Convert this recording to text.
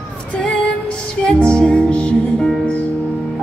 W tym świecie żyć.